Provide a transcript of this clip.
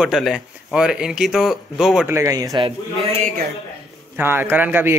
बोतल है और इनकी तो 2 बोतलें गई हैं शायद। मेरा एक है। हाँ, करण का भी।